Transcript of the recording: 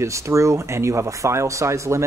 Through and you have a file size limit.